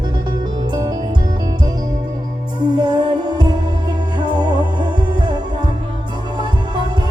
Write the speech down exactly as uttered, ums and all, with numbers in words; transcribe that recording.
นดิน เดินดินกินข้าวคือกัน มันบ่มี